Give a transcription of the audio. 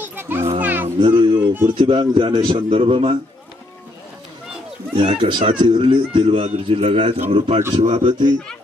मेरो यो बुर्तिबाङ जाने सन्दर्भमा यहाँका साथीहरूले दिलबहादुरजी लगायत हाम्रो पार्टी सभापति।